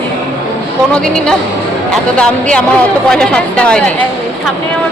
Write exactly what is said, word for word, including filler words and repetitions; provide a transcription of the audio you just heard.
কোনোদিনই না এত দাম দিয়ে আমার অত পয়সা সস্তা হয়নি। সামনে আমার।